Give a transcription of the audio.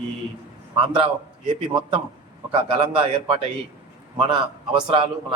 ఈ ఆంధ్ర ఏపీ మొత్తం ఒక గలంగా ఏర్పాటయ్యి మన అవసరాలు, మన